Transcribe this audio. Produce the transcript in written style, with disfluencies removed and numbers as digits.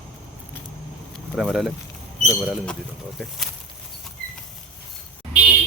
ഇത്രയും വരാൽ കിട്ടിയിട്ടുണ്ട്. ഓക്കെ.